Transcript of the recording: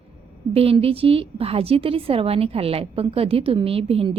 भेंडीची भाजी तरी सर्वांनी खाल्लाय, पण कधी तुम्ही भेंडी